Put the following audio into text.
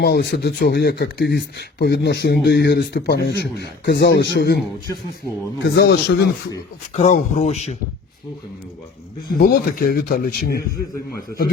Малися до цього як активіст по відношенню до Ігоря Степановича. Біжи гуляй. Казали, що він Ну, чесне слово. Ну, казали, що він вкрав гроші. Слухай мене уважно. Біжи, Було таке, Віталій, чи ні? Біжи, займайся.